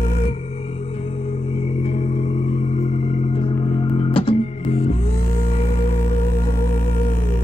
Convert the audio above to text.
(no speech)